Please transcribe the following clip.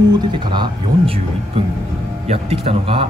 を出てから41分、やってきたのが。